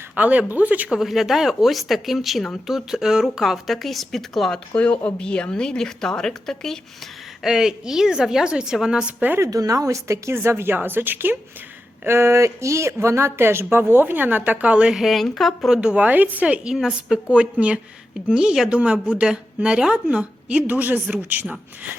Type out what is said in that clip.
Але блузочка виглядає ось таким чином. Тут рукав такий з підкладкою, об'ємний, ліхтарик такий. І зав'язується вона спереду на ось такі зав'язочки. І вона теж бавовняна, така легенька, продувається і на спекотні дні, я думаю, буде нарядно і дуже зручно.